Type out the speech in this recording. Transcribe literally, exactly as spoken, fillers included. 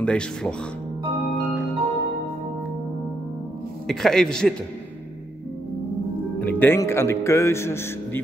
Deze vlog. Ik ga even zitten. En ik denk aan de keuzes die